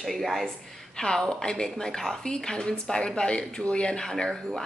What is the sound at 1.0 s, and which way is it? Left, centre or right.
Speech, centre.